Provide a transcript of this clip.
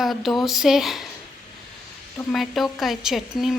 Dosa, tomato ಕಾಯಿ ಚಟ್ನಿ.